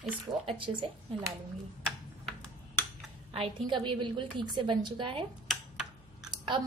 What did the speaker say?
इसको अच्छे से मिला लूँगी। I think अब ये बिल्कुल ठीक से बन चुका है। अब